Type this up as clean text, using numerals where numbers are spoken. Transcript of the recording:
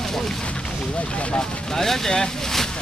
来，这。